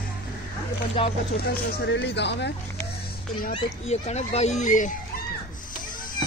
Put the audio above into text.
ये पंजाब का छोटा सा सरेली गांव है और यहाँ पे ये कणक बाई है।